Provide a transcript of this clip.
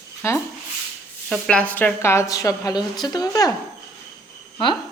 হ্যাঁ, সব প্লাস্টার কাজ সব ভালো হচ্ছে তো বাবা? হ্যাঁ।